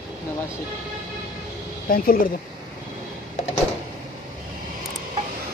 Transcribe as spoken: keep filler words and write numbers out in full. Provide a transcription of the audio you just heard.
नवासी। Tank full कर दो।